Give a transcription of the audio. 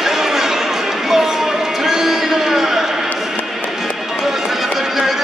Eric Martinez. The designated